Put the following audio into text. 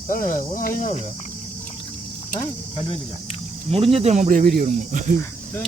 முடிஞ்சது அப்படியே வீடியோ.